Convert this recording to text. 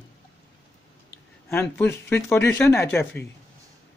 And switch position HFE.